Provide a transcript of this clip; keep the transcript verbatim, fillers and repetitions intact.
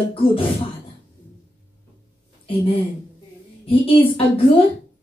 A good father. Amen. He is a good.